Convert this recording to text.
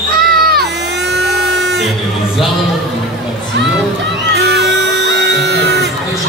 בן אליזרוב ממקלט ציון, דקה 09.